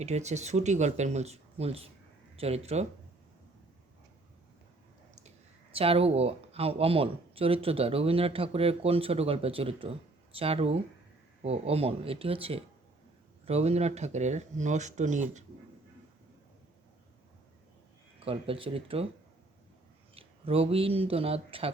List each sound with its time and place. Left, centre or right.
0.0 s speech: right
5.7 s speech: right
18.3 s speech: right
20.1 s speech: right